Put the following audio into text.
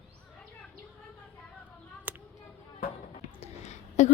এখন।